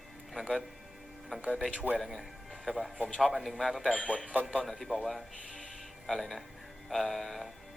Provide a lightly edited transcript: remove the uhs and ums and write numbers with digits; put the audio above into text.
มันก็ได้ช่วยแล้วไงใช่ปะผมชอบอันนึงมากตั้งแต่บทต้นๆนะที่บอกว่า อะไรนะ